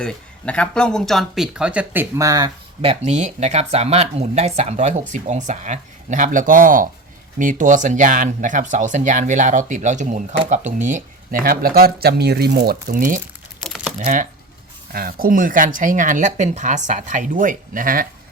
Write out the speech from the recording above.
นะครับกล้องวงจรปิดเขาจะติดมาแบบนี้นะครับ สามารถหมุนได้ 360 องศานะครับ แล้วก็มีตัวสัญญาณนะครับ เสาสัญญาณเวลาเราติดเราจะหมุนเข้ากับตรงนี้นะครับ แล้วก็จะมีรีโมทตรงนี้ นะฮะ คู่มือการใช้งานและเป็นภาษาไทยด้วยนะฮะ